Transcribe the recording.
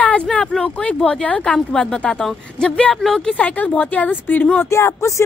आज मैं आप लोगों को एक बहुत ज़्यादा काम की बात बताता हूँ। जब भी आप लोगों की साइकिल बहुत ज़्यादा स्पीड में होती है, आपको सिर्फ